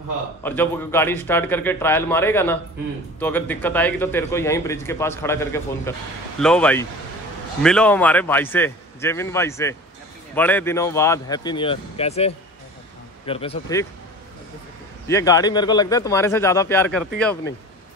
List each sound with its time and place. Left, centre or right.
0.4 s a man's voice: centre
15.0 s a man's voice: centre